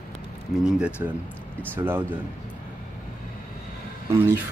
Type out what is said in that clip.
meaning that it's allowed only